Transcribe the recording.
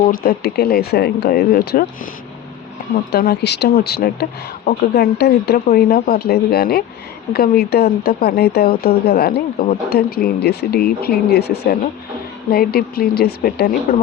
4:30కే లేసాను. ఇంకా ఈరోజు మొత్తం నాకు ఇష్టం వచ్చినట్టు ఒక గంట నిద్రపోయినా పర్లేదు కానీ ఇంకా మిగతా అంతా పని అయితే అవుతుంది కదా అని ఇంకా మొత్తం క్లీన్ చేసి డీప్ క్లీన్ చేసేసాను. Night deep clean చేసి పెట్టాను. ఇప్పుడు.